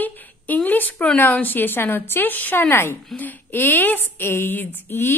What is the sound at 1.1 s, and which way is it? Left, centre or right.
A woman's voice, left.